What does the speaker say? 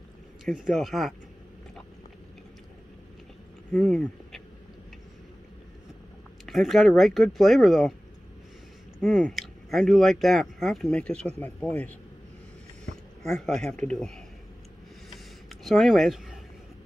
It's still hot. It's got a right good flavor, though. I do like that. I have to make this with my boys. That's what I have to do. So anyways,